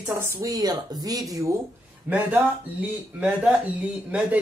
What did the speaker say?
تصوير فيديو ماذا؟